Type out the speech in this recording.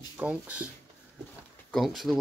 Gonks. Gonks are the